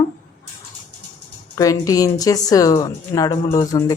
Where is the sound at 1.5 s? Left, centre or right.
Centre.